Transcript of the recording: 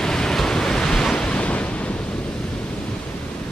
(no speech)